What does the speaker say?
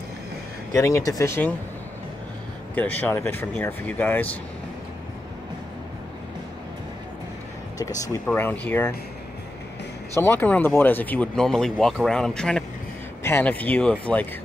Getting into fishing. Get a shot of it from here for you guys. Take a sweep around here. So I'm walking around the boat as if you would normally walk around. I'm trying to pan a view of like